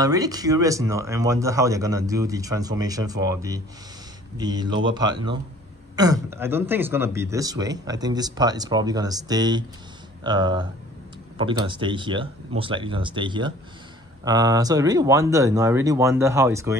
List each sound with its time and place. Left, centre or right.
0.0 s speech: centre